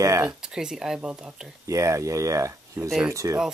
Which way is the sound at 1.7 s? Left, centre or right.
Right.